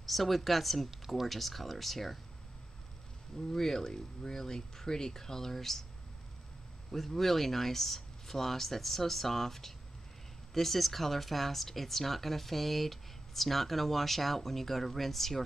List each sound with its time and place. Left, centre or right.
0.0 s speech: centre
3.3 s speech: centre
6.9 s speech: centre